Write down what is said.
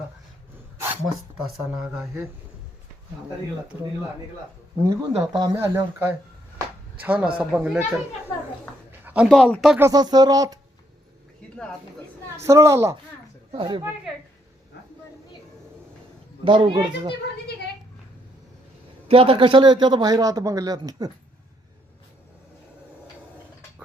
मस्त असा नाग आहे. निघून जाता आम्ही आल्यावर काय छान असा बंगल्याच्या. आणि तो आलता कसा सर आत? सरळ आला. अरे दार उघडचं. ते आता कशाला येते आता बाहेर आत बंगल्यात?